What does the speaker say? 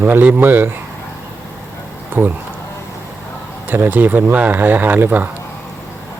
ว่าลีเมอร์ พูน เจ้าหน้าที่เพิ่นมาให้อาหารหรือเปล่า